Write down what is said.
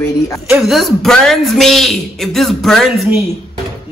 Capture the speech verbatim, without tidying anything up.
If this burns me, if this burns me.